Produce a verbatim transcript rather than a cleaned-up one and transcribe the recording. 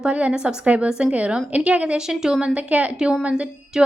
അതുപോലെ തന്നെ സബ്സ്ക്രൈബേഴ്സും കയറും. എനിക്ക് ഏകദേശം ടു മന്തൊക്കെ, two month to.